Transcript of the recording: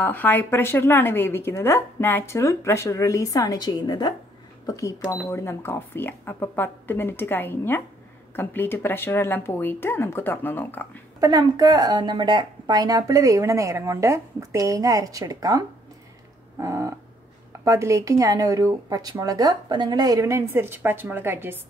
High പ്രഷറിലാണ് വേവിക്കുന്നത്, natural pressure റിലീസാണ് ചെയ്യുന്നത്. അപ്പോൾ keep on mode നമുക്ക് ഓഫ് ചെയ്യാം. അപ്പോൾ 10 മിനിറ്റ് കഴിഞ്ഞ് കംപ്ലീറ്റ് പ്രഷറെല്ലാം പോയിട്ട് നമുക്ക് തുറന്ന് നോക്കാം. അപ്പം നമുക്ക് നമ്മുടെ പൈനാപ്പിൾ വേവണ നേരം കൊണ്ട് തേങ്ങ അരച്ചെടുക്കാം. അപ്പോൾ അതിലേക്ക് ഞാനൊരു പച്ചമുളക്, അപ്പോൾ നിങ്ങൾ എരിവിനനുസരിച്ച് പച്ചമുളക് അഡ്ജസ്റ്റ്